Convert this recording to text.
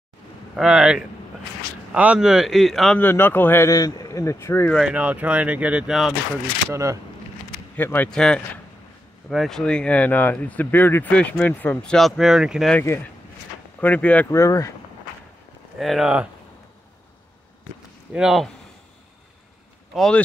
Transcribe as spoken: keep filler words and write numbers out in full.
All right, I'm the I'm the knucklehead in, in the tree right now, trying to get it down because it's gonna hit my tent eventually. And uh, it's the bearded fishman from South Meriden, Connecticut, Quinnipiac River. And uh, you know, all this.